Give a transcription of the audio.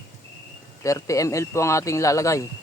30 ml po ang ating lalagay.